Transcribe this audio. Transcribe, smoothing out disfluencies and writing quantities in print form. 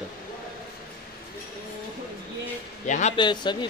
यहाँ पे सभी।